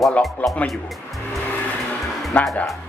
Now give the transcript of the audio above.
ว่าล็อกไม่อยู่ น่าจะ